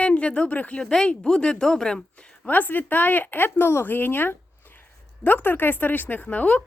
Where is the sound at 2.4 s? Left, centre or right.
Left.